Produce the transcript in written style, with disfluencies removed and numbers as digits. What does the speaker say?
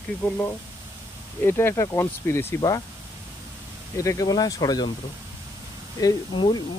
বিক্রি করলো, এটা একটা কনস্পিরেসি বা এটাকে বলা হয় ষড়যন্ত্র। এই মূল।